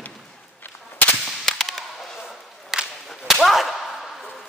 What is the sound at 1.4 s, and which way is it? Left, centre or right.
Whip, centre.